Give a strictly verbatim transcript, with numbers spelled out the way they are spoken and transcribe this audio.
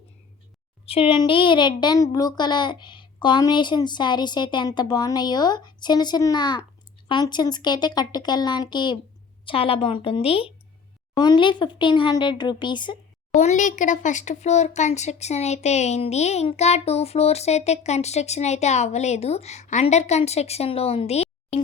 చూడండి, red and blue colour combination saris అయితే ఎంత బాగున్నాయో. చిన్న చిన్న ఫంక్షన్స్కి అయితే కట్టుకెళ్ళడానికి చాలా బాగుంటుంది. Only fifteen hundred rupees only. ఇక్కడ first floor construction అయితే అయింది. ఇంకా టూ ఫ్లోర్స్ అయితే కన్స్ట్రక్షన్ అయితే అవ్వలేదు, అండర్ కన్స్ట్రక్షన్లో ఉంది.